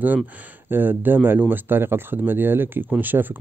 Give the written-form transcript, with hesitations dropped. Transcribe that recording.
دا معلومات طريقه الخدمة ديالك، يكون شافك.